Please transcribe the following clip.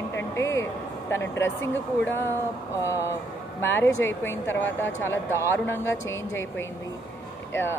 ఏంటంటే తన డ్రెస్సింగ్ కూడా మ్యారేజ్ అయిపోయిన తర్వాత చాలా దారుణంగా చేంజ్ అయిపోయింది.